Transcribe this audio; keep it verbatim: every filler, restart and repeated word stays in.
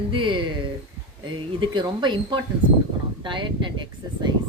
வந்து அஹ், இதுக்கு ரொம்ப இம்பார்ட்டன்ஸ் கொடுக்கணும், diet and exercise.